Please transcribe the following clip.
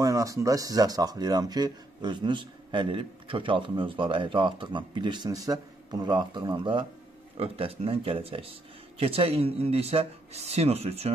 Mənasında sizə saxlayıram ki, özünüz həll edib kökaltı mövzuları əgər rahatlıqla bilirsinizsə, bunu rahatlıqla da öhdəsindən gələcəksiniz. Keçək indi isə sinus üçün.